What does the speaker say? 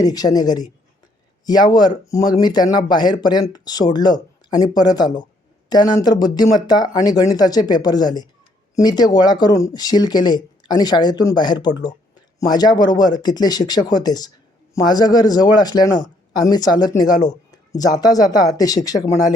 रिक्षाने घरी. यावर मग मी त्यांना बाहेरपर्यंत सोडलं आणि परत आलो. त्यानंतर बुद्धिमत्ता आणि गणिताचे पेपर झाले. मी ते गोळा करून सील केले आणि शाळेतून बाहेर पडलो. माझ्याबरोबर तिथले शिक्षक होतेच. माझं घर जवळ असल्यानं आम्ही चालत निघालो. जाता जाता ते शिक्षक म्हणाले.